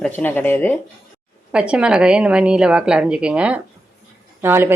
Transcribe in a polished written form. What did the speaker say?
பிரச்சனை கிடையாது. பச்சை மிளகாயை இந்த மாதிரி நீல வாக்கில் அரிஞ்சிக்கோங்க. 4.